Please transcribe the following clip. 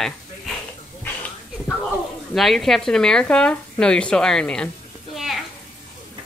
Now you're Captain America? No, you're still Iron Man. Yeah.